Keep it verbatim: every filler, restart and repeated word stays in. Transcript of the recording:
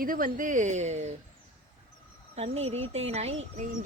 இது வந்து தண்ணி ரீட்டைன் ஆகி.